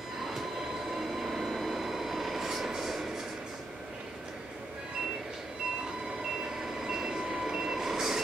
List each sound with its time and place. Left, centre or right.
0.9 s train: centre
6.9 s reversing beeps: centre